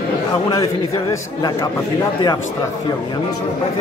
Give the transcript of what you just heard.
Alguna definición es la capacidad de abstracción, y a mí eso me parece.